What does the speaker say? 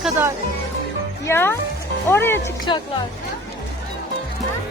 Kadar. Ya oraya çıkacaklar.